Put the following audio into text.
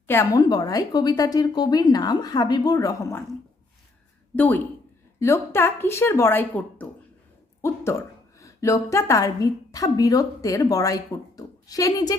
কেমন বড়াই কবিতাটির কবির নাম হাবিবুর রহমান। 2. লোকটা কিসের বড়াই করত? উত্তর, লোকটা তার মিথ্যা বীরত্বের বড়াই করত। সে নিজে।